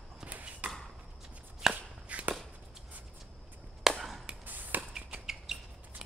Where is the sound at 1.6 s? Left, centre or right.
Centre.